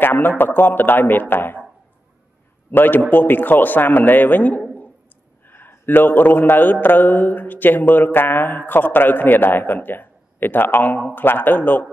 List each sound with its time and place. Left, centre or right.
0.0 s a man's voice: left
2.7 s speech: left